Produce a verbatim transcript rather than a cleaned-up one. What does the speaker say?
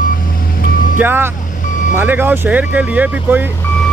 क्या मालेगांव शहर के लिए भी कोई?